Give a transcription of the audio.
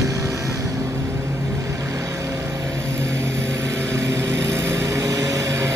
(no speech)